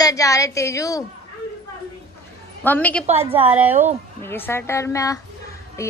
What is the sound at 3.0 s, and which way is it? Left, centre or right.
Speech, right.